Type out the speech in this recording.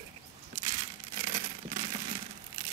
(no speech)